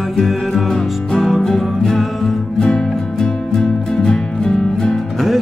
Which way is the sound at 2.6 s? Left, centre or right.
Centre.